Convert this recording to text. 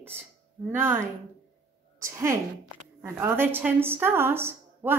9, 10. And are there 10 stars? 1,